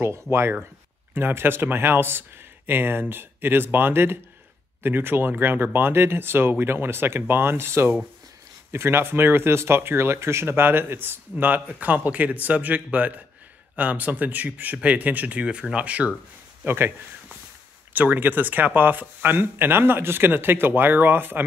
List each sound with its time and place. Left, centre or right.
0.0 s speech: right
16.6 s speech: right
17.9 s speech: right